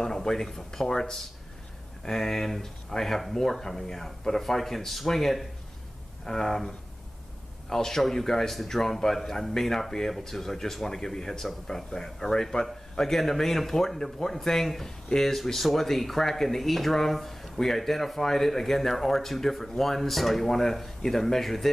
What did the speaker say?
I'm waiting for parts, and I have more coming out. But if I can swing it, I'll show you guys the drum, but I may not be able to, so I just want to give you a heads up about that. All right, but again, the main important thing is we saw the crack in the eDrum. We identified it. Again, there are two different ones, so you want to either measure this.